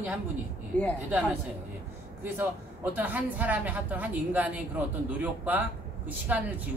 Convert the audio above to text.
한 분이 예, 대단하셔요. 예. 그래서 어떤 한 사람의 어떤 한 인간의 그런 어떤 노력과 그 시간을 기울.